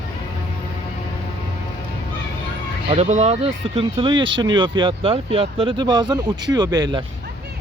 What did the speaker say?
Arabalarda sıkıntılı yaşanıyor fiyatlar. Fiyatları da bazen uçuyor beyler.